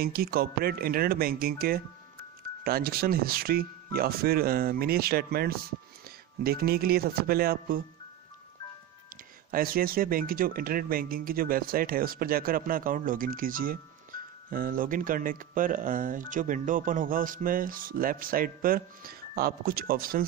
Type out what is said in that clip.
Bank की corporate internet banking के transaction history या फिर मिनी स्टेटमेंट्स देखने के लिए सबसे पहले आप ICICI bank की जो इंटरनेट बैंकिंग की जो वेबसाइट है उस पर जाकर अपना अकाउंट लॉगिन कीजिए। लॉगिन करने पर जो विंडो ओपन होगा उसमें लेफ़्ट साइड पर आप कुछ ऑप्शंस।